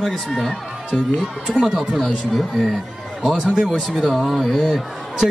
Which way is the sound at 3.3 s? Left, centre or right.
Right.